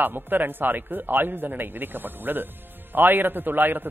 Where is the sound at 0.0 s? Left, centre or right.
Right.